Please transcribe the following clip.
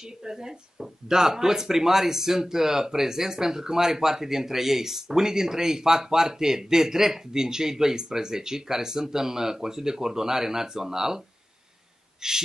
Prezenți? Da, toți primarii sunt prezenți pentru că mare parte dintre ei, unii dintre ei fac parte de drept din cei 12 care sunt în Consiliul de Coordonare Național. Și